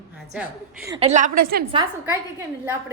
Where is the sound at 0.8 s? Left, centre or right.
Centre.